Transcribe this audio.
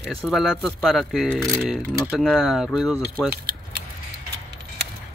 Esas balatas para que no tenga ruidos después.